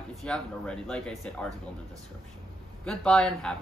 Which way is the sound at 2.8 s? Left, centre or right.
Centre.